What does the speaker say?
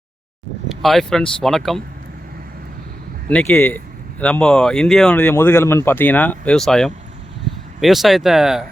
Hi friends, வணக்கம். இன்றைக்கி நம்ம இந்தியாவுடைய முதுகெலும்புன்னு பார்த்தீங்கன்னா விவசாயம். விவசாயத்தை